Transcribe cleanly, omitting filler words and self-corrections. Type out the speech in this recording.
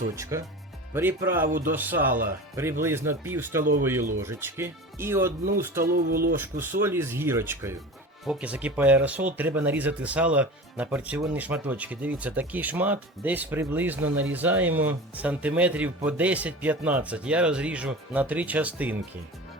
Точка. Приправу до сала приблизно пів столової ложечки і 1 столову ложку солі з гірочкою. Поки закипає розсол, треба нарізати сало на порціонні шматочки. Дивіться, такий шмат десь приблизно нарізаємо сантиметрів по 10-15. Я розріжу на три частинки.